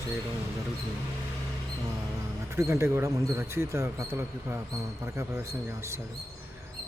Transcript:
చేయడం జరుగుతుంది. నటుడి కంటే కూడా ముందు రచయిత కథలోకి పరకాయ ప్రవేశం చేస్తాడు.